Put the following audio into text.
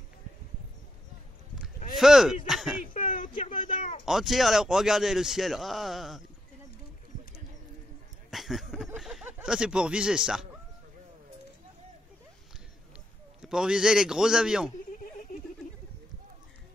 Feu! Feu, on tire dedans. On tire là, regardez le ciel. Ah. Ça c'est pour viser ça. C'est pour viser les gros avions.